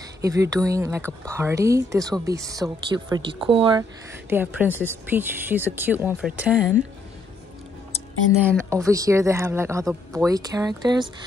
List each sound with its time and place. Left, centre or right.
0.2 s speech: centre
4.3 s speech: centre
8.5 s speech: centre